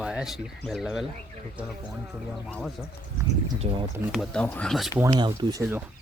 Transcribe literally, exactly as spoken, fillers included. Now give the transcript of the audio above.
આવ્યા છીએ વહેલા વહેલા. તો ચલો, પાણી છોડવામાં આવે છે. જો તમને બતાવો, બસ પાણી આવતું છે જો.